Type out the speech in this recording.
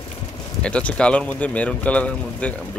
এটা হচ্ছে কালোর মধ্যে মেরুন কালারের মধ্যে।